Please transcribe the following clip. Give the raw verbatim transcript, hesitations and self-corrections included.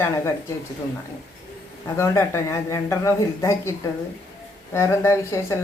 കടിച്ച് വെച്ച് തിന്നാൻ. അതുകൊണ്ടാട്ടോ ഞാൻ രണ്ടെണ്ണം വലുതാക്കിയിട്ടത്. വേറെന്താ വിശേഷം?